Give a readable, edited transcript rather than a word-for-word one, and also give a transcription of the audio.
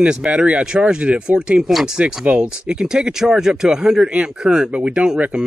In this battery, I charged it at 14.6 volts. It can take a charge up to 100 amp current, but we don't recommend.